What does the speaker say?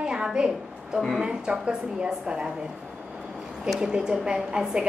આવે તો મને ચોક્કસ રિયાઝ કરાવે કે તેજલબેન ऐसे.